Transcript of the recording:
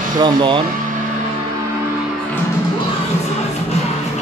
Grandona.